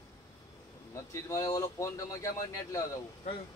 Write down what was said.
નથી જ મારે ઓલો ફોન, તમે ક્યાં મારે નેટ લેવા જવું? કયું?